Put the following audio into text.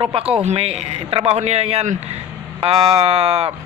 Tropa ko, may trabaho niya yan.